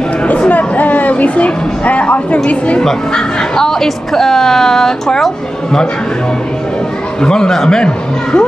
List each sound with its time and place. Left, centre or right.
0.5 s speech: left
3.1 s speech: centre
7.2 s speech: centre
7.8 s speech: left